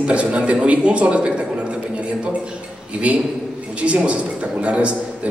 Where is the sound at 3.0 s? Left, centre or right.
Right.